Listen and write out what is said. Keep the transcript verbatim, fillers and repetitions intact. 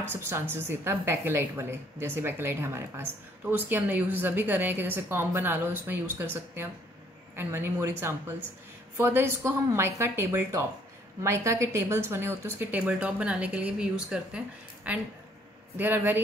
Substances देता है Bakelite वाले, जैसे बैकेलाइट है हमारे पास, तो उसके हमने यूजेस अभी कर रहे हैं कि जैसे कॉम बना लो, उसमें यूज़ कर सकते हैं, and many more examples. Further इसको हम mica table top, mica के टेबल्स बने होते हैं उसके टेबल टॉप बनाने के लिए भी यूज़ करते हैं, and there are very.